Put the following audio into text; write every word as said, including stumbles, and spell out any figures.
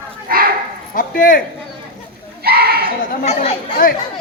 आपटे. चला, दमान चला. ऐ.